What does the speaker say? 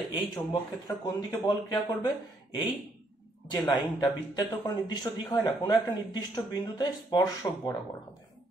এই চৌম্বক ক্ষেত্রটা কোন দিকে বল ক্রিয়া করবে? এই যে লাইনটা, বৃত্তের তো কোনো নির্দিষ্ট দিক হয় না, কোনো একটা নির্দিষ্ট বিন্দুতে স্পর্শক বরাবর হবে।